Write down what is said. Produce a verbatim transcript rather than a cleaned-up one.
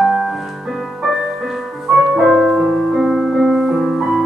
(no speech)